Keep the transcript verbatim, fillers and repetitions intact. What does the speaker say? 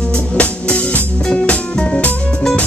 (no speech)